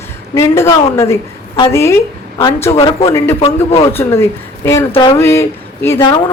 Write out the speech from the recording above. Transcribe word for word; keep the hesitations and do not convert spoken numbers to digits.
నిండుగా ఉన్నది. అది అంచు వరకు నిండి పొంగిపోవచ్చున్నది. నేను త్రవ్వి ఈ ధనమును.